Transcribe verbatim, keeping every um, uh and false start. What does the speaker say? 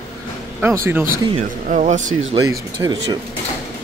I don't see no skins. All I see is Lay's potato chips.